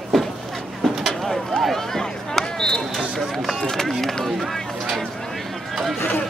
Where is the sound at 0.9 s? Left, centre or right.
Centre.